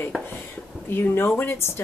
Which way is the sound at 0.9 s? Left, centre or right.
Left.